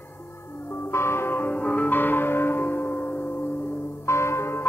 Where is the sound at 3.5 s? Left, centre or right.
Centre.